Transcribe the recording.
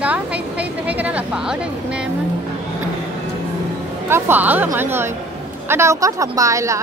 Đó, thấy cái đó là phở đó Việt Nam á. Có phở á mọi người. Ở đâu có sòng bài là.